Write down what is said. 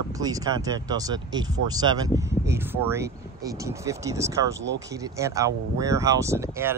Please contact us at 847-848-1850. This car is located at our warehouse in